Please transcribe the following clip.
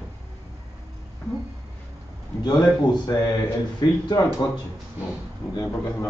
Yo le puse el filtro al coche. No, no tiene por qué ser una.